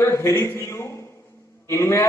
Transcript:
Very few, इनमें।